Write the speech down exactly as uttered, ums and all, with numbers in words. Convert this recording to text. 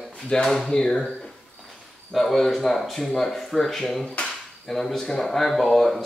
Down here, that way there's not too much friction, and I'm just gonna eyeball it and